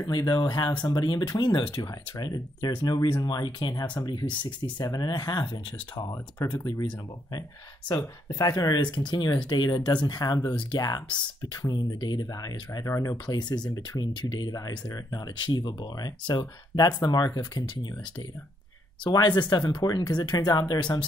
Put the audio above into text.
Certainly, though, have somebody in between those two heights, right? There's no reason why you can't have somebody who's 67 and a half inches tall. It's perfectly reasonable, right? So the fact that it is continuous data doesn't have those gaps between the data values, right? There are no places in between two data values that are not achievable, right? So that's the mark of continuous data. So why is this stuff important? Because it turns out there are some